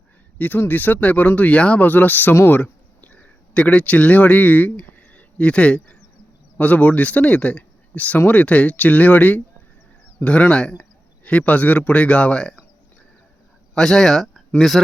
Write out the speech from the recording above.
इथून दिसत नाही, परंतु या बाजूला समोर तिकडे चिल्हेवाडी, इथे माझं बोर्ड दिसतं ना, इथे समोर इथे चिल्हेवाडी धरण आहे. हे पाचघर पुढे गाव आहे. अशा या निसर्ग.